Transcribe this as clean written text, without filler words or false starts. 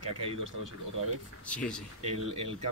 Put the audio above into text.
Que ha caído esta noche otra vez. Sí. El